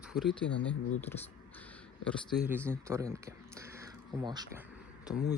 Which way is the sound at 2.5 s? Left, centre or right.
Centre.